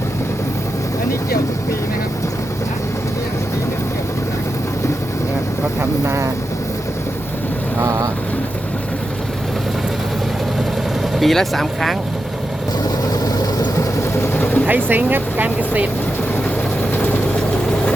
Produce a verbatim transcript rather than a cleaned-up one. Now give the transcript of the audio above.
อันนี้เกี่ยวทุกปีไหมครับ เนี่ยปีนึงเกี่ยวทุกครั้ง นะครับเขาทำนา อ่า ปีละสามครั้ง ไทยเซ็งครับการเกษตร